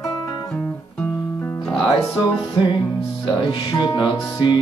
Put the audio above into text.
I saw things I should not see.